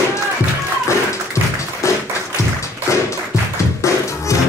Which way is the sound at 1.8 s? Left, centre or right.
Left.